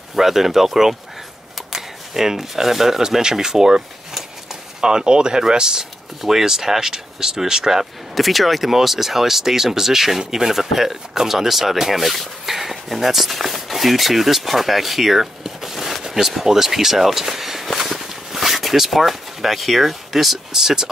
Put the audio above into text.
rather than Velcro. And as mentioned before, on all the headrests, the way it is attached is through the strap. The feature I like the most is how it stays in position even if a pet comes on this side of the hammock. And that's due to this part back here. Just pull this piece out. This part back here, this sits